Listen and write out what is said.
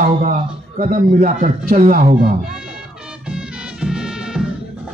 होगा, कदम मिलाकर चलना होगा।